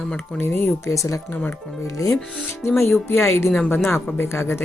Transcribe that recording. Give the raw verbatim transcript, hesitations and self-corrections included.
ಮಾಡ್ಕೊಂಡಿದ್ದೀನಿ. U P I ಸೆಲೆಕ್ಟ್ನ ಮಾಡಿಕೊಂಡು ಇಲ್ಲಿ ನಿಮ್ಮ U P I I D ನಂಬರ್ನ ಹಾಕೋಬೇಕಾಗುತ್ತೆ.